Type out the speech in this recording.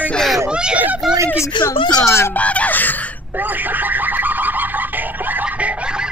Blinking sometimes.